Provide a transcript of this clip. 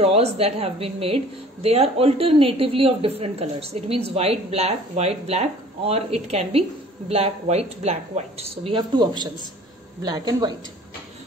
Draws that have been made, they are alternatively of different colors. It means white, black, white, black, or it can be black, white, black, white. So we have two options, black and white.